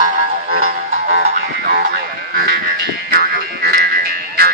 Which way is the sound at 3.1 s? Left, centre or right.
Right.